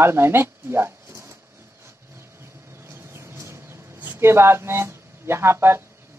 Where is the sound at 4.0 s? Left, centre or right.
Right.